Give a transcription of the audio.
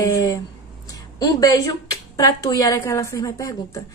Um beijo pra tu, Yara, que ela fez mais pergunta.